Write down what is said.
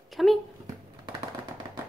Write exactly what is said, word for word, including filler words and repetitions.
Come here.